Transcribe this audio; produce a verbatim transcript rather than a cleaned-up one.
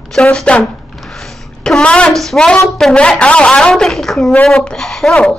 It's almost done. Come on, just roll up the wet. Oh, I don't think it can roll up the hill.